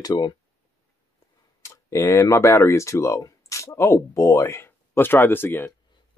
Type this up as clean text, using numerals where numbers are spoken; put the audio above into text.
To them. And my battery is too low. Oh boy. Let's try this again.